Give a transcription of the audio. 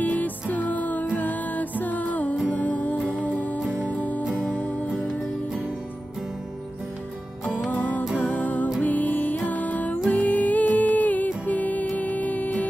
Restore us, O Lord. Although we are weeping.